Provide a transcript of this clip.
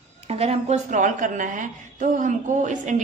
अगर हमको स्क्रॉल करना है तो हमको इस।